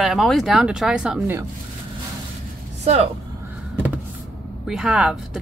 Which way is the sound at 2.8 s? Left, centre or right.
Right.